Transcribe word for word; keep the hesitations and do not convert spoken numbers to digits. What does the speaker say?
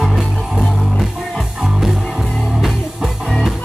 (no speech)